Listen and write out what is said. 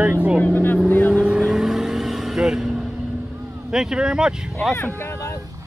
Very cool. Good. Thank you very much. Awesome.